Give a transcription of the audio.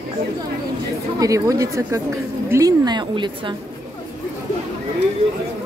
Переводится как «длинная улица».